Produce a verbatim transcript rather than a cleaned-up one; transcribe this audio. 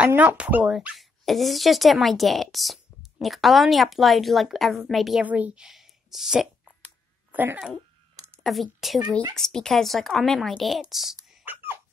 I'm not poor. This is just at my dad's. Like, I'll only upload like every, maybe every six, every two weeks because like I'm at my dad's.